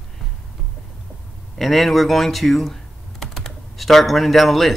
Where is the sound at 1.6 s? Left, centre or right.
Centre.